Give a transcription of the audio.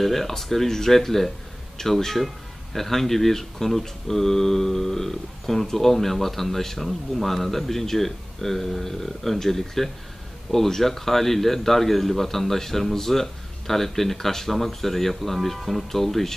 Asgari ücretle çalışıp herhangi bir konutu olmayan vatandaşlarımız bu manada birinci öncelikli olacak. Haliyle dar gelirli vatandaşlarımızı taleplerini karşılamak üzere yapılan bir konut olduğu için.